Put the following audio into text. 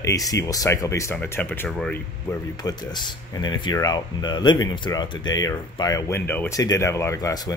AC will cycle based on the temperature wherever you put this. And then if you're out in the living room throughout the day or by a window, which they did have a lot of glass windows.